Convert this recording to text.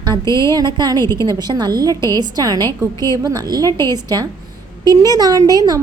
അതേ കണക്കാണ് ഇരിക്കുന്നത്. പക്ഷെ നല്ല ടേസ്റ്റാണ്, കുക്ക് ചെയ്യുമ്പോൾ നല്ല ടേസ്റ്റാണ്. പിന്നെ ദാണ്ടേ.